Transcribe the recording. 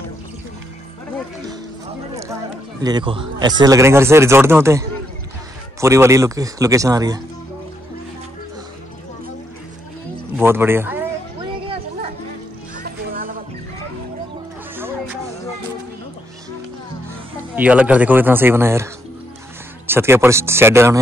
ये देखो ऐसे लग रहे हैं घर से रिजॉर्ट नहीं होते, पूरी वाली लोकेशन आ रही है, बहुत बढ़िया। ये वाला घर देखो कितना सही बना है यार, छत के ऊपर शेड है।